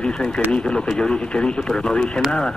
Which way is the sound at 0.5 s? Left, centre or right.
Centre.